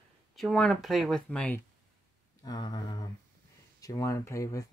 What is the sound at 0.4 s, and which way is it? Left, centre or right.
Speech, centre.